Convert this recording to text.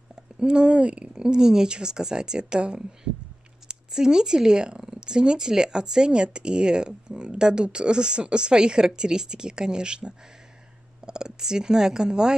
Ну, мне нечего сказать. Это ценители оценят и дадут свои характеристики, конечно. Цветная канва.